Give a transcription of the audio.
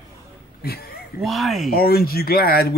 Why? Orange, you glad?